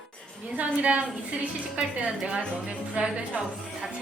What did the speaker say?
민선이랑 이슬이 시집 갈 때는 내가 너네 bridal shower 다.